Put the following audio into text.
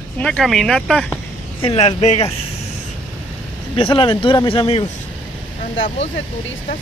Una caminata en Las Vegas. Empieza la aventura, mis amigos. Andamos de turistas.